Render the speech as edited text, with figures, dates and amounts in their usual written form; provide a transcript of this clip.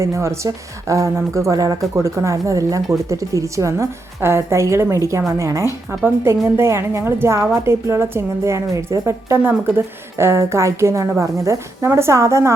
ഇന്ന് കുറച്ച് നമുക്ക് കൊലകളൊക്കെ കൊടുക്കണമായിരുന്നു. അതെല്ലാം കൊടുത്തിട്ട് തിരിച്ച് വന്ന് തൈകൾ മേടിക്കാൻ വന്നതാണേ. അപ്പം തെങ്ങും തൈയാണ്, ഞങ്ങൾ ജാവ ടൈപ്പിലുള്ള തെങ്ങും തൈയാണ് മേടിച്ചത്. പെട്ടെന്ന് നമുക്കിത് കായ്ക്കുമെന്നാണ് പറഞ്ഞത്. നമ്മുടെ സാധാ